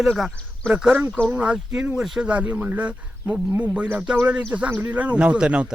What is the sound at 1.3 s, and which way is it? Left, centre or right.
Speech, centre.